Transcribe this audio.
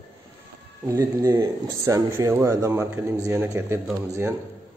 ال LED اللي مستعمل فيها هو هذا، ماركة اللي مزيانه، كيعطي الضوء مزيان.